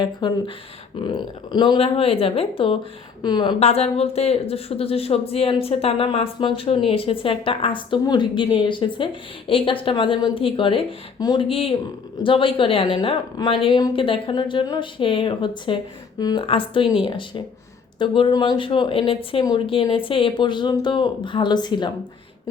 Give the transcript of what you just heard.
এখন নোংরা হয়ে যাবে। তো বাজার বলতে যে শুধু যে সবজি আনছে তা না, মাছ মাংসও নিয়ে এসেছে, একটা আস্ত মুরগি নিয়ে এসেছে। এই কাজটা মাঝে মধ্যেই করে, মুরগি জবাই করে আনে না, মারিয়ামকে দেখানোর জন্য সে হচ্ছে আস্তই নিয়ে আসে। তো গরুর মাংস এনেছে, মুরগি এনেছে, এ পর্যন্ত ভালো ছিলাম।